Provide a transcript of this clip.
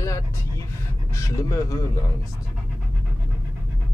Relativ schlimme Höhenangst.